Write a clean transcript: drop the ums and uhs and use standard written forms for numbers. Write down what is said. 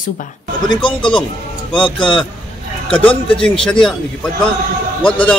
Suba. Kaba nyngkong ka long ba ka don ka jingshaniah na ki paidbah, wat lada.